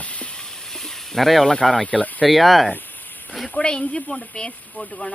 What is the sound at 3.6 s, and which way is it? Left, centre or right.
Speech, left.